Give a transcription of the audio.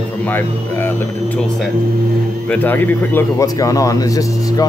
From my limited tool set. But I'll give you a quick look at what's going on. It's just gone.